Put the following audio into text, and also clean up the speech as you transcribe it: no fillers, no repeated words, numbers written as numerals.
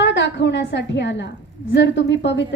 दाखवण्यासाठी आला. जर तुम्ही पवित्र.